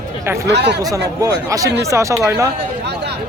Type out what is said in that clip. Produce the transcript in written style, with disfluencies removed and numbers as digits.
1,95,000। 80-র নিচে আসা যায় না?